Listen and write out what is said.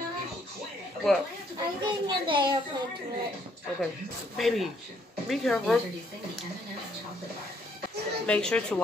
What? I'm getting in the airplane to it. Okay. Baby, be careful. Make sure to